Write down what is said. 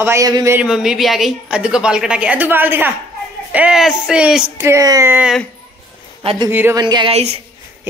भाई अभी मेरी मम्मी भी आ गई अद्दू का बाल कटा के। अद्दू बाल दिखा, ए सिस्टम, अद्दू हीरो बन गया गाइस।